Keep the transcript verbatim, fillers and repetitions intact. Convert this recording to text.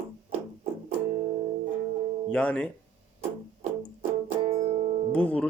Yani bu vuruş.